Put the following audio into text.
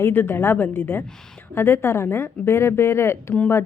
5 ದಳ ಬಂದಿದೆ. ಅದೇ ಥರನೇ ಬೇರೆ ಬೇರೆ ತುಂಬ.